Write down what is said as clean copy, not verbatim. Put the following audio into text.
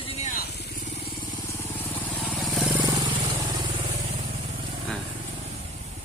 Nah.